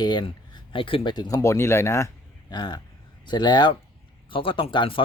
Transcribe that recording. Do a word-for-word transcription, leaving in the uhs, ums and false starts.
นให้ขึ้นไปถึงข้างบนนี่เลยนะอ่าเสร็จแล้วเขาก็ต้องการ